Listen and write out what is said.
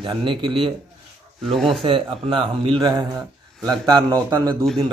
जानने के लिए लोगों से अपना हम मिल रहे हैं। लगातार नौतन में 2 दिन।